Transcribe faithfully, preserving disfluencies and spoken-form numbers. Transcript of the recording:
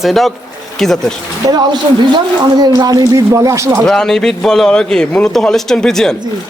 এটাও কি জাতের? এটা হলস্টাইন ফ্রিজিয়ান, অনেকে রানী বিট বলে, আসলে হলস্টাইন। রানী বিট বলে ওরা কি মূলত হলস্টেইন ফ্রিজিয়ান।